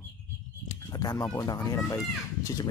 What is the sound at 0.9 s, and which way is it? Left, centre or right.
Speech, left.